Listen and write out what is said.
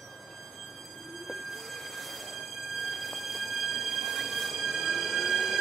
(no speech)